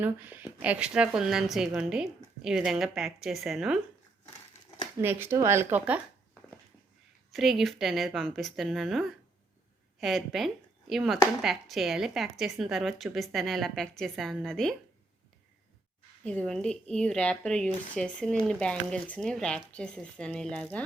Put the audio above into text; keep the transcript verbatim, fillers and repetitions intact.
Extra కుందన్స్ ఇగోండి, ఈ విధంగా ప్యాక్ చేశాను. నెక్స్ట్ వాళ్ళకి ఒక ఫ్రీ గిఫ్ట్ అనేది పంపిస్తున్నాను, హెయిర్ పిన్. ఇవి మొత్తం ప్యాక్ చేయాలి. ప్యాక్ చేసిన తర్వాత చూపిస్తాను ఎలా ప్యాక్ చేశాను అన్నది. ఇదిగోండి, ఈ ర్యాపర్ యూజ్ చేసి నేను బ్యాంగిల్స్ని ర్యాప్ చేసేసాను ఇలాగా.